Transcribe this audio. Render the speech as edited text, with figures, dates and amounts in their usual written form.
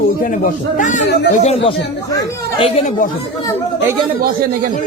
ওইখানে বসেন, ওইখানে বসেন, এইখানে বসেন, এইখানে বসেন, এখানে।